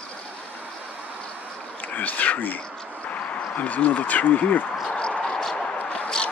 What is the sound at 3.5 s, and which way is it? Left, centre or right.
Speech, left.